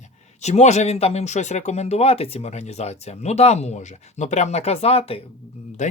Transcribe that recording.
Чи може він там їм щось рекомендувати, цим організаціям? Ну да, може. Но прям наказати? Да.